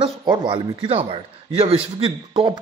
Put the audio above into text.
और वाल्मीकि रामायण। यह विश्व की टॉप।